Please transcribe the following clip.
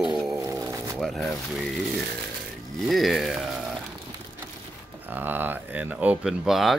What have we here? Yeah. An open box.